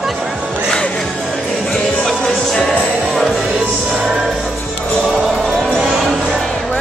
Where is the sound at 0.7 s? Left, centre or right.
Centre.